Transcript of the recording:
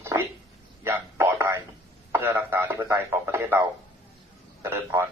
ชีวิตอย่างปลอดภัย เพื่อรักษาอธิปไตยของประเทศเรา เจริญพร